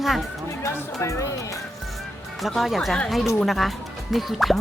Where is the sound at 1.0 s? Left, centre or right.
Left.